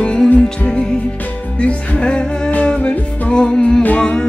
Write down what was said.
Don't take this heaven from one.